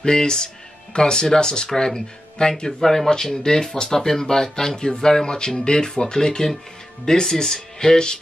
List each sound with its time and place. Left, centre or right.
0.0 s speech: centre